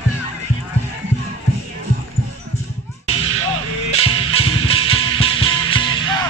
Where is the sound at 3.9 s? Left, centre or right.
Centre.